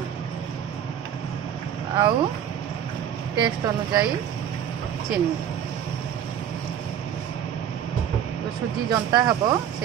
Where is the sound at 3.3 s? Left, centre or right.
Centre.